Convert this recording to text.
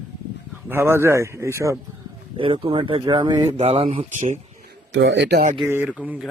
ভাবা যায় এইসব, এরকম একটা গ্রামে দালান হচ্ছে। তো এটা আগে এরকম।